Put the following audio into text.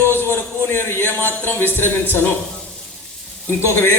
రోజు వరకు నేను ఏమాత్రం విశ్రమించను. ఇంకొక వేరే.